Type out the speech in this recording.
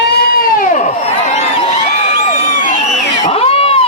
ఆ!